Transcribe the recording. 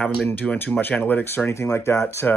Haven't been doing too much analytics or anything like that.